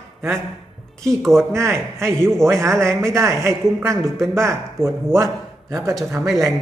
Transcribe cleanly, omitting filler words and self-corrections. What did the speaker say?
นะ ขี้โกรธง่ายให้หิวโหยหาแรงไม่ได้ให้คุ้มคลั่งดุจเป็นบ้าปวดหัวแล้วก็จะทำให้แรง